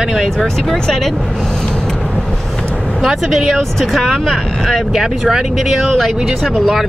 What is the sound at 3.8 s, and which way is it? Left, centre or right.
Speech, centre.